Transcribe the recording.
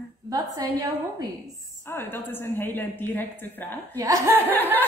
Wat zijn jouw hobby's? Oh, dat is een hele directe vraag. Ja.